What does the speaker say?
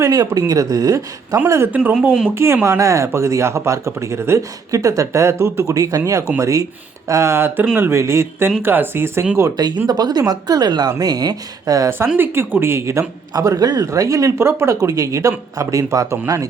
திருநெல்வேலி அப்படிங்கிறது தமிழகத்தின் ரொம்பவும் முக்கியமான பகுதியாக பார்க்கப்படுகிறது. கிட்டத்தட்ட தூத்துக்குடி, கன்னியாகுமரி, திருநெல்வேலி, தென்காசி, செங்கோட்டை இந்த பகுதி மக்கள் எல்லாமே சந்திக்கக்கூடிய இடம், அவர்கள் ரயிலில் புறப்படக்கூடிய இடம் அப்படின்னு பார்த்தோம்னா.